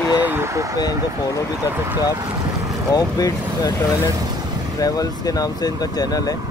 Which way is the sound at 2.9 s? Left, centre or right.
Left.